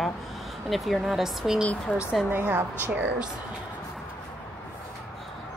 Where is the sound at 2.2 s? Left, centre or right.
Right.